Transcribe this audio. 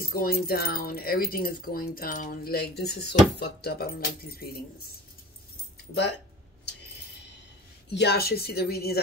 Going down. Everything is going down. Like, this is so fucked up. I don't like these readings. But y'all should see the readings.